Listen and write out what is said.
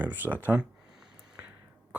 Zaten.